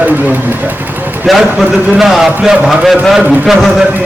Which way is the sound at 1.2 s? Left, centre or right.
Centre.